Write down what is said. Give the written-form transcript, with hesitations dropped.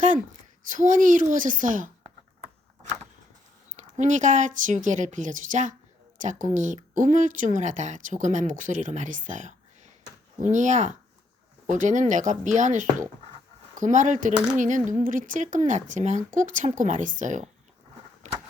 소원이 이루어졌어요. 훈이가 지우개를 빌려주자 짝꿍이 우물쭈물하다 조그만 목소리로 말했어요. 훈이야, 어제는 내가 미안했어. 그 말을 들은 훈이는 눈물이 찔끔 났지만 꾹 참고 말했어요.